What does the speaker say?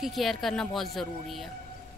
की केयर करना बहुत ज़रूरी है।